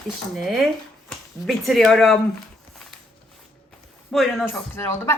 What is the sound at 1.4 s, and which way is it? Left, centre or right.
Speech, centre.